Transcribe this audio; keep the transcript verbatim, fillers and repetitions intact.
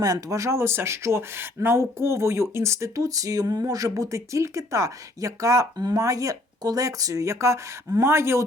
Вважалося, що науковою інституцією може бути тільки та, яка має колекцію, яка має.